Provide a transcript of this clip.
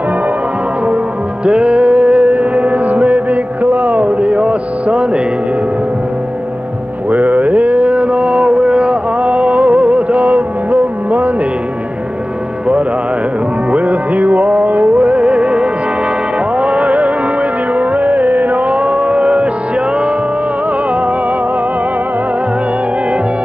Days may be cloudy or sunny. We're in or we're out of the money, but I'm with you always. I'm with you, rain or shine.